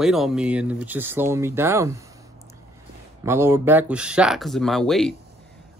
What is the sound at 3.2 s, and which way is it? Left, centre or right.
Speech, centre.